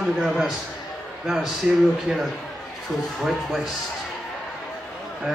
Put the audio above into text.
Ago about a serial killer called Fred West.